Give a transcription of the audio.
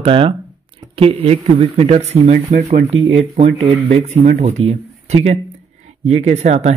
बताया कि 1 cubic metre cement में 28.8 बैग सीमेंट होती है, ठीक है। ये कैसे आता है?